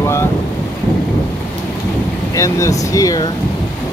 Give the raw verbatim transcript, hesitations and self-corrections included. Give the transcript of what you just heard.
Uh, end this here.